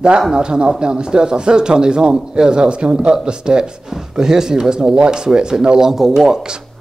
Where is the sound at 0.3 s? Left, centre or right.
Right.